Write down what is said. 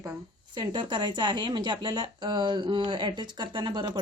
Centre करायचं आहे, म्हणजे आपल्याला अटॅच करताना बरं पडतं.